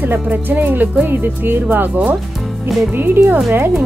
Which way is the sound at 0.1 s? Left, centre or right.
Right.